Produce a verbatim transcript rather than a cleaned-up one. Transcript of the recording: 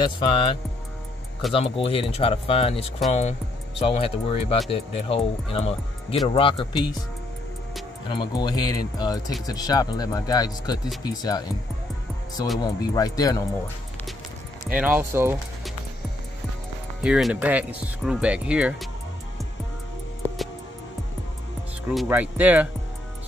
That's fine, because I'm gonna go ahead and try to find this chrome so I won't have to worry about that, that hole. And I'm gonna get a rocker piece, and I'm gonna go ahead and uh, take it to the shop and let my guy just cut this piece out, and so it won't be right there no more. And also here in the back is a screw back here, screw right there.